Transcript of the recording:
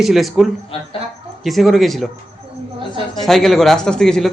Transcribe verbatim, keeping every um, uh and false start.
গেছিল স্কুল? কিসে করে গেছিল? সাইকেলে করে। আস্তে আস্তে গেছিল।